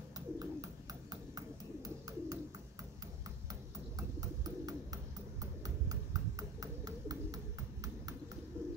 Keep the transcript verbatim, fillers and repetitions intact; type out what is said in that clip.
(no speech)